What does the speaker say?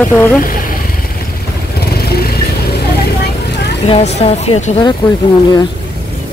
Doğru biraz daha fiyat olarak uygun oluyor.